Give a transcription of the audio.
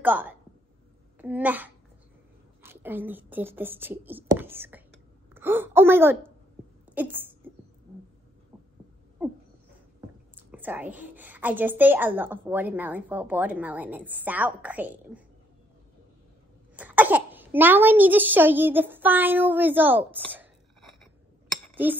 God. Meh. I only did this to eat ice cream. Oh my god. It's... Sorry. I just ate a lot of watermelon for watermelon and sour cream. Okay, now I need to show you the final results. Do you